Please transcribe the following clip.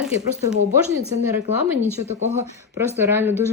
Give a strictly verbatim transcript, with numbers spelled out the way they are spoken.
Я просто його обожнюю, це не реклама, нічого такого, просто реально дуже.